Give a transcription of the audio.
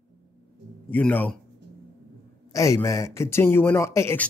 You know. Hey, man, continuing on. Hey,